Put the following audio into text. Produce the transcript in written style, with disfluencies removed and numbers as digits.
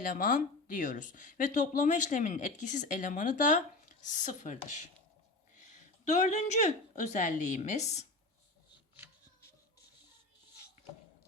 Eleman diyoruz. Ve toplama işleminin etkisiz elemanı da sıfırdır. Dördüncü özelliğimiz.